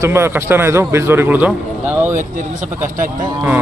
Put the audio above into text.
ತುಂಬ ಕಷ್ಟನ ಇದು ಬೀಜದೋರಿಗಳದ್ದು? ನಾವು ಎತ್ತಿದ್ರಿಂದ ಸ್ವಲ್ಪ ಕಷ್ಟ ಆಗ್ತದೆ.